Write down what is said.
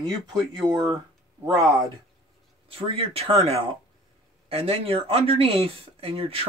You put your rod through your turnout, and then you're underneath and you're